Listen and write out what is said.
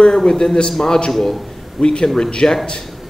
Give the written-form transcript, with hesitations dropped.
Within this module, we can reject